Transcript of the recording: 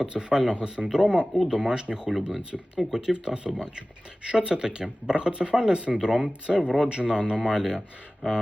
Брахоцефального синдрому у домашніх улюбленців, у котів та собачок. Що це таке? Брахоцефальний синдром – це вроджена аномалія.